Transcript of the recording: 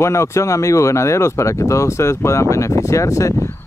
Buena opción, amigos ganaderos, para que todos ustedes puedan beneficiarse.